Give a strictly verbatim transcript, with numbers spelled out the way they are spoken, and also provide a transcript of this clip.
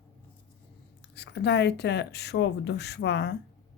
Складаєте шов до шва.